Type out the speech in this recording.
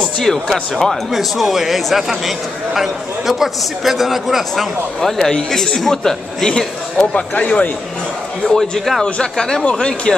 Existia o Cassi Hall? Começou, exatamente. Eu participei da inauguração. Olha aí, escuta. Opa, caiu aí. O Edgar, o Jacaré morreu em que